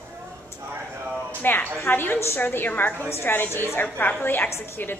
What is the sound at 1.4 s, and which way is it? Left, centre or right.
A woman's voice, left.